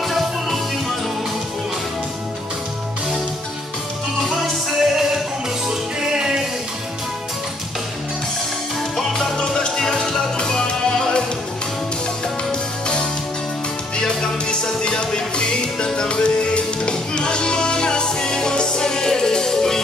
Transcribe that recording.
Tudo vai ser como eu sonhei. Vão estar todas as tias lá do bairro, tia Cambiça, tia Bem-vinda também. Mas mana, se você.